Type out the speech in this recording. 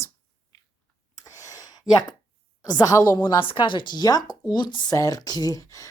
Як загалом у нас кажуть, як у церкві.